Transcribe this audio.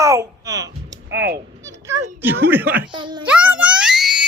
Au! Au!